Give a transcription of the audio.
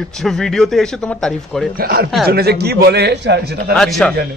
ভিডিওতে এসে তোমার তারিফ করে, আর পিছনে যে কি বলে সেটা তারা নিজেই জানে।